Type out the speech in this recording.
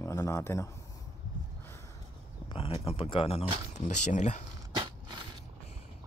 Ano natin, oh. Pangit ang pagkaano ng pundasyon nila.